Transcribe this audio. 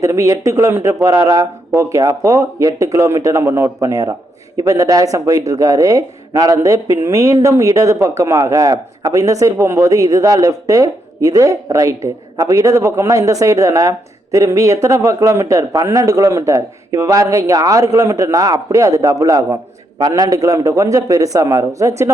திரும்பி 8 கிலோமீட்டர் போகிறாரா? ஓகே, அப்போது 8 கிலோமீட்டர் நம்ம நோட் பண்ணிடுறோம். இப்போ இந்த டைரக்ஷன் போயிட்டு இருக்காரு நடந்து. பின் மீண்டும் இடது பக்கமாக. அப்போ இந்த சைடு போகும்போது இதுதான் லெஃப்ட்டு, இது ரைட்டு. அப்போ இடது பக்கம்னா இந்த சைடு தானே. திரும்பி எத்தனை கிலோமீட்டர்? 12 கிலோமீட்டர். இப்போ பாருங்கள், இங்கே 6 கிலோமீட்டர்னா அப்படியே அது டபுள் ஆகும். 12 கிலோமீட்டர் கொஞ்சம் பெருசாக மாறும். ஸோ சின்ன.